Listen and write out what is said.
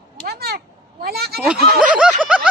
Mama, wala ka na.